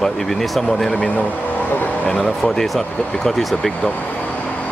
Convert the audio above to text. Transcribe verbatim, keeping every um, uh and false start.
But if you need some more, then let me know. Okay. Another four days, uh, because, because it's a big dog.